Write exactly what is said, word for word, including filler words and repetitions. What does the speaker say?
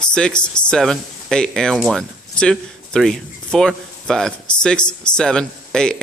Six, seven, eight, and one, two, three, four, five, six, seven, eight.